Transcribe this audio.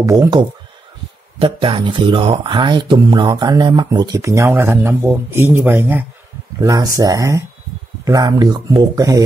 4 cục. Tất cả những thứ đó, hai chùm nó các anh em mắc nối tiếp với nhau là thành 5V. Y như vậy nha, là sẽ làm được một cái hệ.